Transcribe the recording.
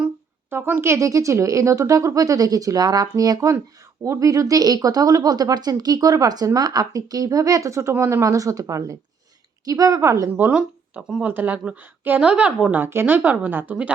তখন কে দেখেছিল? এই নতুন ঠাকুরপোই তো দেখেছিল। আর আপনি এখন ওর বিরুদ্ধে এই কথাগুলো বলতে পারছেন, কি করে পারছেন মা? আপনি কীভাবে এত ছোট মনের মানুষ হতে পারলেন? কীভাবে পারলেন বলুন? তখন বলতে লাগলো, কেনই পারবো না, কেনই পারবো না, তুমি।